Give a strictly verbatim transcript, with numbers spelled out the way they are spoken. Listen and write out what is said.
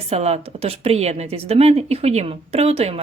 Салат. Отож приєднуйтесь до мене і ходімо, приготуємо.